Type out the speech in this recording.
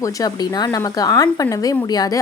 போச்சு அப்படின்னா நமக்கு ஆன் பண்ணவே முடியாது.